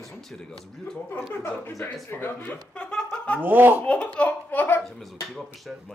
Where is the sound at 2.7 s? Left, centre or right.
Centre.